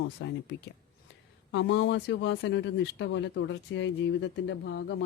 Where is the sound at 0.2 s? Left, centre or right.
Left.